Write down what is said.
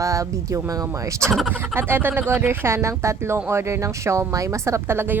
Video, mga Mars. At eto, nag-order siya ng tatlong order ng siomai. Masarap talaga.